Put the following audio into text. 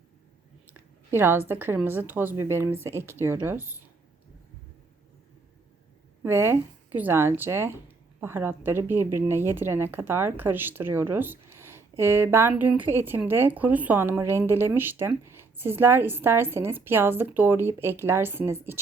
Biraz da kırmızı toz biberimizi ekliyoruz. Ve güzelce baharatları birbirine yedirene kadar karıştırıyoruz. Ben dünkü etimde kuru soğanımı rendelemiştim. Sizler isterseniz piyazlık doğrayıp eklersiniz.